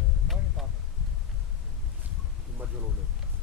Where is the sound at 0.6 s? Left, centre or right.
Centre.